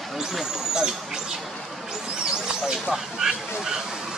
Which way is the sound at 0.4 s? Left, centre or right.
Centre.